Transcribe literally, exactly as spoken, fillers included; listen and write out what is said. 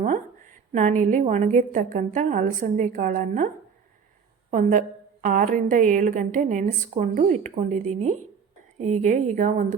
ನಾನಿಲ್ಲಿ ಒಣಗಿರ್ತಕ್ಕಂಥ ಅಲಸಂದೆ ಕಾಳನ್ನು ಒಂದು ಆರರಿಂದ ಏಳು ಗಂಟೆ ನೆನೆಸ್ಕೊಂಡು ಇಟ್ಕೊಂಡಿದ್ದೀನಿ. ಹೀಗೆ ಈಗ ಒಂದು.